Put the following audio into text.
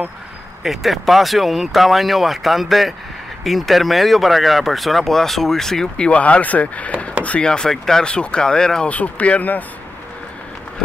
Este espacio, un tamaño bastante intermedio para que la persona pueda subirse y bajarse sin afectar sus caderas o sus piernas.